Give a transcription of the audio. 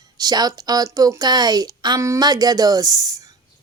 Shout out po kay Amagados.